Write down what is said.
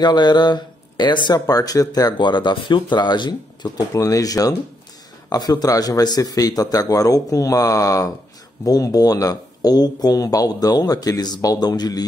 Galera, essa é a parte até agora da filtragem que eu estou planejando. A filtragem vai ser feita até agora ou com uma bombona ou com um baldão, daqueles baldão de lixo.